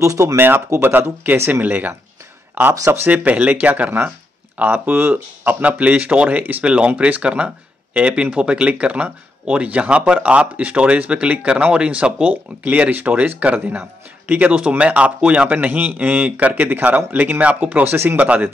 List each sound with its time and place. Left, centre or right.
0.0 s speech: right
0.7 s speech: right
3.1 s speech: right
16.6 s speech: right
17.8 s speech: right
18.1 s speech: right